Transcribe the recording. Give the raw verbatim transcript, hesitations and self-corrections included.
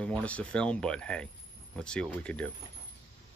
Want us to film, but hey, let's see what we could do.